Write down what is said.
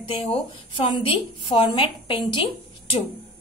हो from the format painting tool.